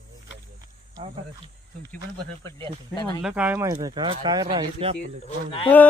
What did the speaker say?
तुमची पण भर पडली असेल. मी म्हणलं काय माहित आहे का, काय राहील ते आपलं. हो, नाही.